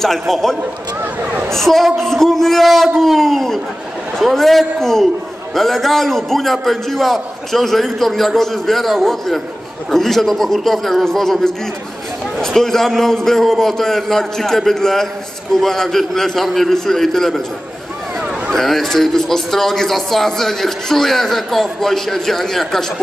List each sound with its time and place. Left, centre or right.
0.0 s a man's voice: centre
1.2 s speech: right
1.5 s a man's voice: centre
18.5 s a man's voice: centre